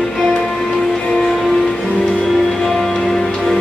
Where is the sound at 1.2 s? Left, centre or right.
Centre.